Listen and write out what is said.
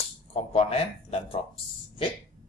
komponen, dan props. Oke.